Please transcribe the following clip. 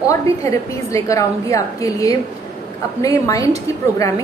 और भी थेरेपीज लेकर आऊंगी आपके लिए अपने माइंड की प्रोग्रामिंग।